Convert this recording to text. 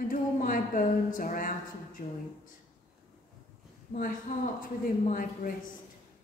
And all my bones are out of joint. My heart within my breast.